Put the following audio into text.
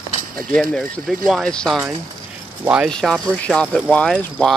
Again, there's the big Weis sign. Wise shopper, shop at Weis.